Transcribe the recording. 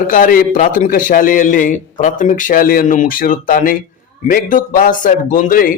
ಸರ್ಕಾರಿ ಪ್ರಾಥಮಿಕ ಶಾಲೆಯಲ್ಲಿ ಪ್ರಾಥಮಿಕ ಶಾಲೆಯನ್ನು ಮುಗಿಸಿರುತ್ತಾನೆ. ಮೇಘದೂತ್ ಬಾಳಾಸಾಹೇಬ್ ಗೊಂದ್ರಿ.